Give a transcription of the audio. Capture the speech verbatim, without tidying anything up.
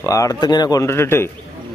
പാടത്തിങ്ങനെ കൊണ്ടിട്ടിട്ട്.